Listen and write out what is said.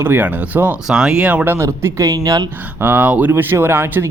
സാലറിയാണ്. So സായിയെ അവിടെ നിർത്തിക്കഴിഞ്ഞാൽ ഒരുപക്ഷെ ഒരാഴ്ച.